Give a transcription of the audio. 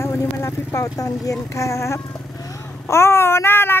วันนี้มารับพี่เปาตอนเย็นครับ โอ้น่ารัก